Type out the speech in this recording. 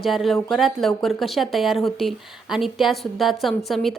लवकरात लवकर कशा तयार होतील आणि त्यासुद्धा चमचमीत.